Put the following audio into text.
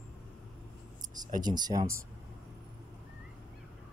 Один сеанс.